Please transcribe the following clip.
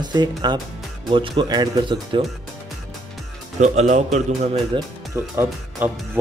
से आप वॉच को ऐड कर सकते हो। तो अलाउ कर दूंगा मैं इधर। तो अब आप।